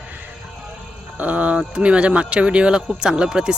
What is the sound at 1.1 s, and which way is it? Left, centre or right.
Speech, right.